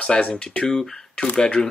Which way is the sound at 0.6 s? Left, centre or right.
Centre.